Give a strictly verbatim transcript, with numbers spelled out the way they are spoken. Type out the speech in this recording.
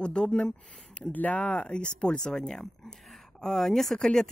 Удобным для использования. Несколько лет.